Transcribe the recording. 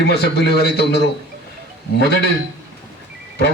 కుటుంబ సభ్యులు ఎవరైతే ఉన్నారో మొదటి.